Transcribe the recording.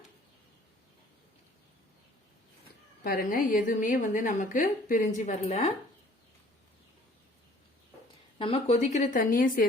பாருங்க, எதுவுமே வந்து நமக்கு பிரிஞ்சு வரல. நம்ம கொதிக்கிற தண்ணியை.